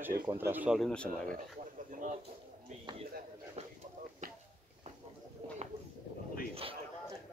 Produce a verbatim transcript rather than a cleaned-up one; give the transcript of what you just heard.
Ce e contra soarelui nu se mai vede.